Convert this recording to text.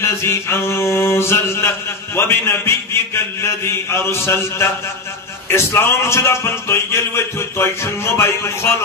الذي أنزلت وبنبيك الذي أرسلت۔ اسلام چھُ دپان، تُہۍ ییٚلہِ ؤتھِو، تۄہہِ چھُنہٕ موبایل کھولُن۔